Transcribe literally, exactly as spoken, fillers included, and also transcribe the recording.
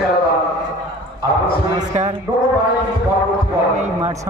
আর অবশ্যই নমস্কার। নো মানে কিন্তু পরবর্তী বল। এই মাঠ।